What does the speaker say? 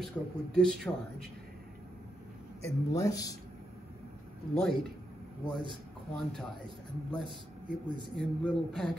Microscope would discharge unless light was quantized, unless it was in little packages.